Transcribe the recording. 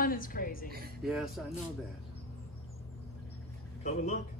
Is crazy. Yes, I know that. Come and look.